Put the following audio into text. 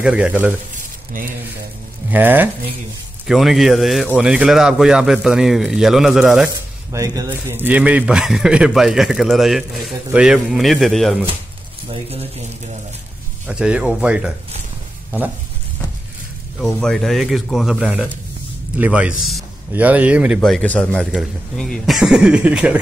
कर गया कलर। नहीं है? नहीं किया। क्यों नहीं किया था? ये ऑरेंज कलर है, आपको यहाँ पे पता नहीं येलो नजर आ रहा है। भाई कलर चेंज। ये मेरी बाइक का कलर है ये, तो ये मनीष दे दे यार मुझे। भाई कलर चेंज करा। अच्छा ये ऑफ वाइट है ना? ऑफ वाइट है। ये किस कौन सा ब्रांड है? लिवाइस। यार ये मेरी बाइक के साथ मैच करके नहीं किया।